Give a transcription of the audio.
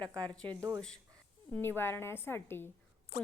प्रकारचे दोष निवारण्यासाठी.